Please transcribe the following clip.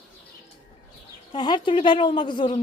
Her türlü ben olmak zorundayım.